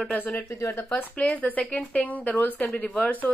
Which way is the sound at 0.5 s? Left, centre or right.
Left.